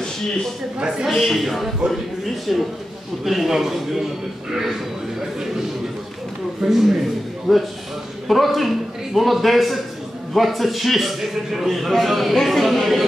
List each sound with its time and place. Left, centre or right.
0.7 s a woman's voice: centre
1.1 s a man's voice: centre
6.7 s a woman's voice: centre